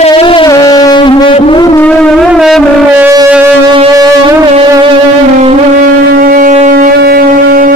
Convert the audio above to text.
إله إلا الله.